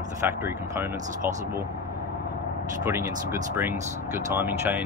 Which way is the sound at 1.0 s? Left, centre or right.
Right.